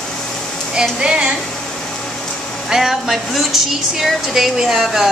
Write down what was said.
And then I have my blue cheese here. Today we have a